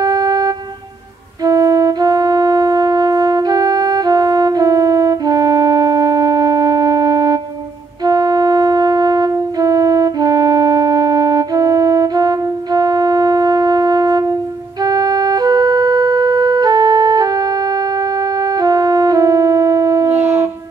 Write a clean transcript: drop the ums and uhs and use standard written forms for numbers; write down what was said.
Yeah.